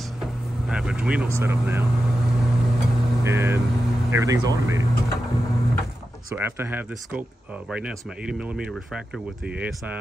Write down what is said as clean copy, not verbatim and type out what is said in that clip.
I have Arduino set up now, and everything's automated. So after I have this scope, right now it's my 80 millimeter refractor with the ASI